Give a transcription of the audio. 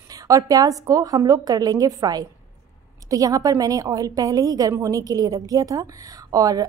और प्याज को हम लोग कर लेंगे फ्राई। तो यहाँ पर मैंने ऑयल पहले ही गर्म होने के लिए रख दिया था और